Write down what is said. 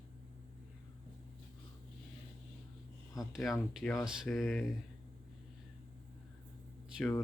হাতে আংটি আছে, চুল।